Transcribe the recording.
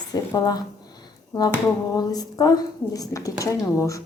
Сипала лаврового листка, десь тільки чайну ложку.